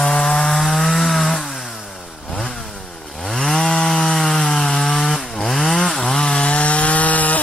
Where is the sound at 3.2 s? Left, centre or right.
Centre; by 7.4 s left.